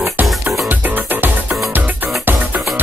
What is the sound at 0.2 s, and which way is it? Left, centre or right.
Music, right.